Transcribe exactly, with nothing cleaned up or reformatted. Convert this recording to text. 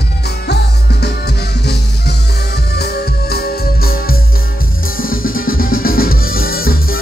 (no speech)